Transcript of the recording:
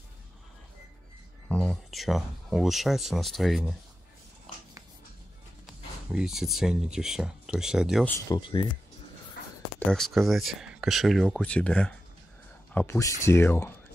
Ну, чё, улучшается настроение? Видите, ценники все. То есть оделся тут и, так сказать, кошелек у тебя опустел.